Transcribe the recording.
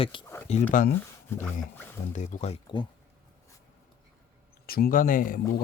일반, 예, 이런 내부가 있고 중간에 뭐가